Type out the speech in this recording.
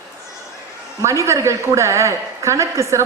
மனிதர்கள் கூட கணக்கு சிரம.